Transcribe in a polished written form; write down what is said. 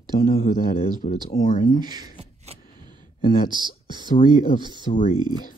Don't know who that is, but it's orange. And that's 3 of 3.